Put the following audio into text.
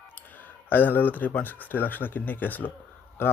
5 నెలల్లో 3.63 లక్షల కిడ్నీ కేసులు.